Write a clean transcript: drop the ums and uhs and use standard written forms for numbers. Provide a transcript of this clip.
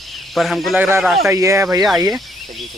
पर हमको लग रहा है रास्ता ये है भैया, आइए।